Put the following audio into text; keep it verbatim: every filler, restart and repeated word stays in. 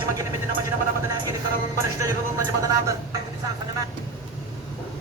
Gelemedin, amacına varamadın, her yeri karalın, barışta yarılın, acımadan aldın. Sen sen hemen.